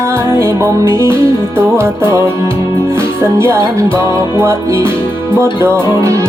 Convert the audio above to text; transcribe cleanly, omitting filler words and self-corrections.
ายบ่มีตัวตน สัญญาณบอกว่าอีกบ่โดน